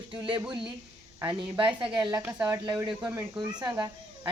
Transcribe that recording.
गोष्टी लय बोलली. आणि बाय सगळ्यांना, कसा वाटला व्हिडिओ कमेंट करून सांगा.